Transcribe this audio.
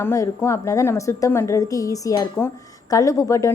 இருக்கும். அப்படின்னா தான் நம்ம சுத்தம் பண்ணுறதுக்கு ஈஸியாக இருக்கும். கல்லுப்பு போட்டோன்னே.